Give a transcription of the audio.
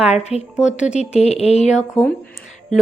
Perfect পদ্ধতিতে এই রকম।